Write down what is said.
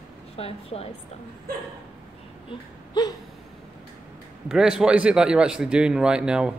Firefly style. Grace, what is it that you're actually doing right now?